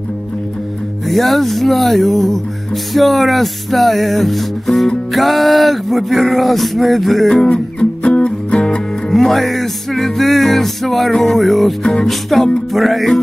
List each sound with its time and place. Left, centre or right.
1.0 s speech: centre
7.4 s music: left
9.1 s music: centre
11.8 s music: centre
12.1 s speech: centre